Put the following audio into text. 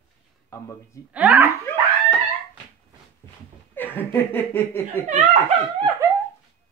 Amabyi.